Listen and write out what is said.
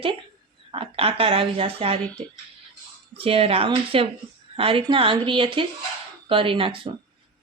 આકાર આવી જશે. આ રીતે જે રાઉન્ડ છે, આ રીતના આંગળીએથી જ કરી નાખશું.